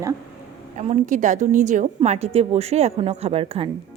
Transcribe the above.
না। এমনকি দাদু নিজেও মাটিতে বসে এখনও খাবার খান।